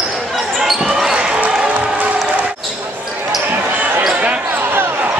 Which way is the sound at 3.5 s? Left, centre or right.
Right.